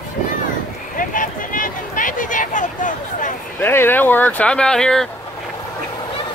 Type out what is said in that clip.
Here comes another. Maybe they're gonna throw the sausage. Hey, that works. I'm out here.